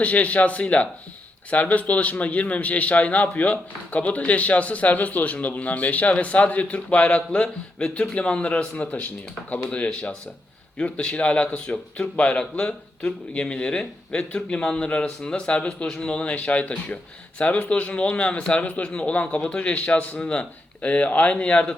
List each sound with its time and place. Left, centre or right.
0.0 s a man's voice: left